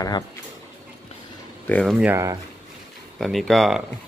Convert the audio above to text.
นะครับ เติมน้ำยา ตอนนี้ก็